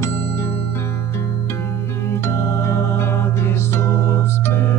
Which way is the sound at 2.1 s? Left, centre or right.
Left.